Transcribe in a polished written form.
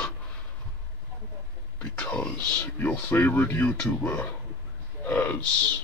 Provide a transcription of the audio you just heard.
Because your favorite YouTuber has.